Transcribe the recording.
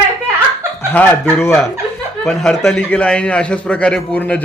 हा दुर्वा. पण हरतालिकेला आईने अशाच प्रकारे पूर्ण.